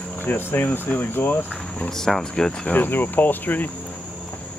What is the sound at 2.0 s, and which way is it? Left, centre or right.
Speech, centre.